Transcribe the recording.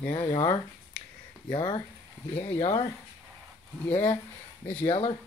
Yeah, you are. You are. Yeah, you are. Yeah, Miss Yeller.